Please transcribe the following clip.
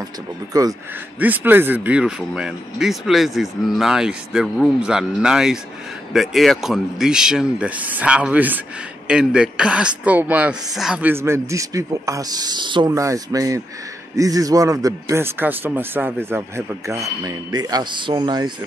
Comfortable because this place is beautiful, man. This place is nice. The rooms are nice, the air condition, the service, and the customer service, man. These people are so nice, man. This is one of the best customer service I've ever got, man. They are so nice.